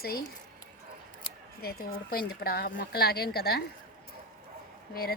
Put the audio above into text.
ఇదైతే ఊడిపోయింది. ఇప్పుడు ఆ మొక్క లాగాం కదా, వేరే.